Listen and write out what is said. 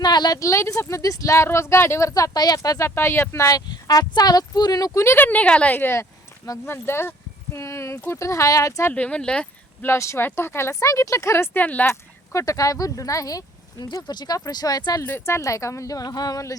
आला लय दिवसात दिसला, रोज गाडीवर जाता येता जाता येत नाही, आज चालत पुरीनं कुणीकडे निघालाय ग? मग म्हणलं कुठून हाय, आज चाललोय म्हणलं ब्लाऊज शिवाय टाकायला सांगितलं. खरंच त्यांना खोटं काय बोललो नाही. मग झोपरची कापड शिवाय चाललोय, चाललाय का म्हणले मला. हा म्हणलं.